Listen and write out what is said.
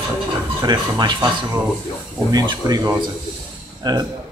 Tarefa mais fácil ou menos perigosa.